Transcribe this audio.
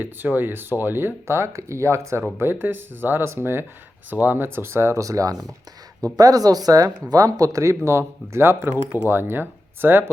Цієї солі, так, і як це робити, зараз ми з вами це все розглянемо. Ну, перш за все, вам потрібно для приготування це.